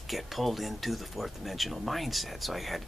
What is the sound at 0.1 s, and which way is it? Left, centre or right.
Speech, centre.